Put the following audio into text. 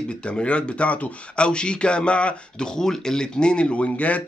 بالتمريرات بتاعته أو شيكا مع دخول الاثنين الوينجات.